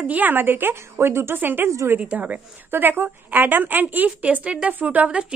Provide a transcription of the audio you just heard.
দিয়ে আমাদেরকে ওই দুটো সেন্টেন্স জুড়ে দিতে হবে। তো দেখো, Adam and Eve tasted the fruit of the tree.